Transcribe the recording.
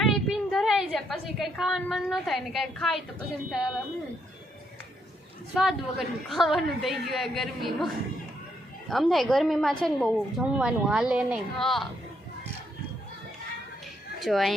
પાણી પીને ધરાઈ જાય, પછી કંઈ ખાવાનું મન ન થાય ને કંઈ ખાય તો પછી એમ થાય હવે હું સ્વાદ વગરનું ખાવાનું થઈ ગયું આ ગરમીમાં. આમ થાય ગરમીમાં છે ને બહુ જમવાનું હાલે નહીં. હા. જો.